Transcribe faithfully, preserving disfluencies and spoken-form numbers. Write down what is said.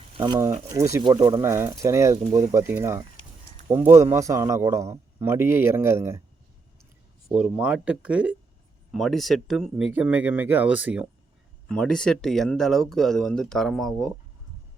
நம்ம ஊசி போட்ட உடனே சினையாக இருக்கும்போது பார்த்திங்கன்னா ஒம்பது மாதம் ஆனால் கூட மடியே இறங்காதுங்க. ஒரு மாட்டுக்கு மடி செட்டு மிக மிக மிக அவசியம். மடி செட்டு எந்த அளவுக்கு அது வந்து தரமாகவோ.